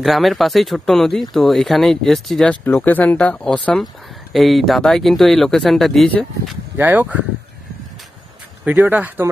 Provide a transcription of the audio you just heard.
গ্রামের পাশেই ছোট্ট নদী, তো এখানেই এসছি। জাস্ট লোকেশনটা অসাম, এই দাদাই কিন্তু এই লোকেশনটা দিয়েছে। যাই হোক, ভিডিওটা তোমরা।